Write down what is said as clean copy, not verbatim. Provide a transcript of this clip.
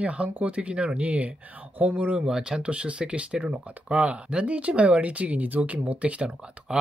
に反抗的なのに、ホームルームはちゃんと出席してるのかとか、なんで一枚は律儀に雑巾持ってきたのかとか。